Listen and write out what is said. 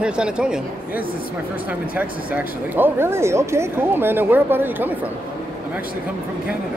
Here in San Antonio? Yes, this is my first time in Texas, actually. Oh, really? Okay, cool, man. And where about are you coming from? I'm actually coming from Canada.